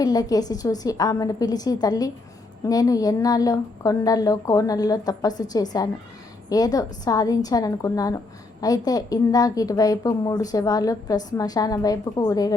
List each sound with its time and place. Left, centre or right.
0.0 s a woman's voice: centre